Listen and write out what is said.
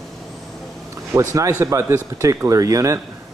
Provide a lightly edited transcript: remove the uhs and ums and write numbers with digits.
What's nice about this particular unit